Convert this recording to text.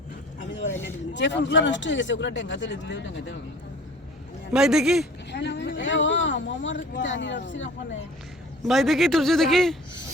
যে ফুলগুলো নষ্ট হয়ে গেছে ওগুলো ডেঙ্গা তুলে দিলেও ডেঙ্গা দেবে। ভাই দেখি। এ ও মমর জানি রাখছি ওখানে। ভাই দেখি, তুর্য দেখি।